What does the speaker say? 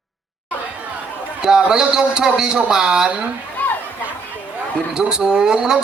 จากระยองจงโชคดีโชคหมาน ขึ้นสูงสูงลง